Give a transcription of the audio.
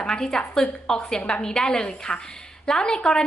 ามารถที่จะฝึกออกเสียงแบบนี้ได้เลยค่ะ แล้วในกร